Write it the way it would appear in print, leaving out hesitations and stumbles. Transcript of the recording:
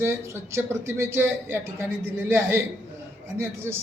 स्वच्छ प्रतिमेचे या ठिकाणी दिलेले आहे आणि अतिशय.